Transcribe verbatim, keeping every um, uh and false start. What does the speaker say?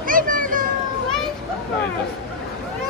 Hey, Virgo!